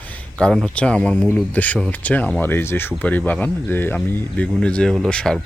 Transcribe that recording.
কারণ হচ্ছে আমার মূল উদ্দেশ্য হচ্ছে আমার এই যে সুপারি বাগান, যে আমি বেগুনে যে হলো সার।